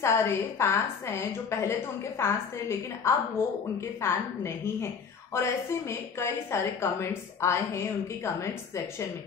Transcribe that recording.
सारे फैंस हैं जो पहले तो उनके फैंस थे लेकिन अब वो उनके फैन नहीं हैं और ऐसे में कई सारे कमेंट्स आए हैं उनके कमेंट्स सेक्शन में।